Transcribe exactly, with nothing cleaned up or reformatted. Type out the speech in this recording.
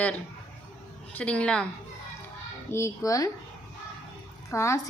சரிங்களா? Equal cos.